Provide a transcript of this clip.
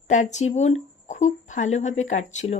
তার জীবন খুব ভালোভাবে কাটছিল।